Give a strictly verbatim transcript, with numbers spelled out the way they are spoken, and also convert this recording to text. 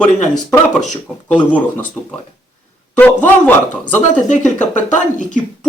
Порівнянні з прапорщиком, коли ворог наступає, то вам варто задати декілька питань, які